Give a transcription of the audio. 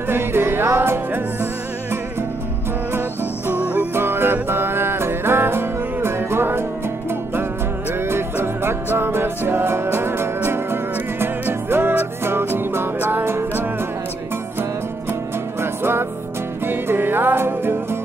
Idéal. Des choses pas commerciales, sentimental, la soif idéal.